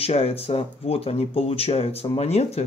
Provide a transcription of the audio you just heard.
Вот они получаются монеты.